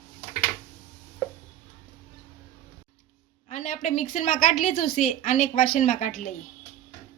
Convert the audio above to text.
આને આપણે મિક્સરમાં કાઢી લીધું છે, આને એક વાસણમાં કાઢી લઈએ.